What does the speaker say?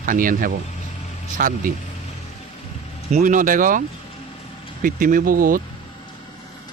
paniyan hebo 7 din. Mui no degong pittimi bugut.